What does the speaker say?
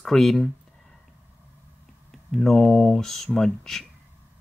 Screen, no smudge.